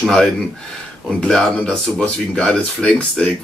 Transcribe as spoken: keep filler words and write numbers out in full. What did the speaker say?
Schneiden und lernen, dass sowas wie ein geiles Flanksteak.